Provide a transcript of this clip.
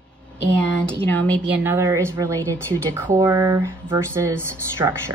And, you know, maybe another is related to decor versus structure.